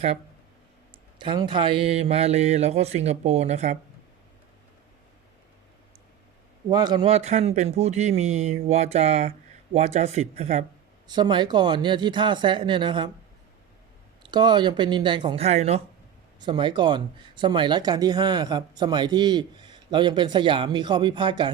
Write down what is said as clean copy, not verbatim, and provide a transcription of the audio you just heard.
ครับ ทั้งไทยมาเลแล้วก็สิงคโปร์นะครับ ว่ากันว่าท่านเป็นผู้ที่มีวาจาสิทธิ์นะครับ สมัยก่อนเนี่ยที่ท่าแซะเนี่ยนะครับ ก็ยังเป็นดินแดนของไทยเนาะสมัยก่อนสมัยรัชกาลที่ 5 ครับ สมัยที่เรายังเป็นสยามมีข้อพิพาทกับ